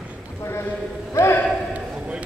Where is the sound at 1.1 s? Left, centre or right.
Left.